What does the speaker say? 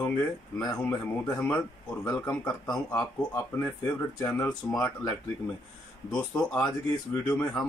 होंगे। मैं हूं महमूद अहमद और welcome करता हूं आपको अपने favourite channel smart electric में। दोस्तों, आज की इस वीडियो में हम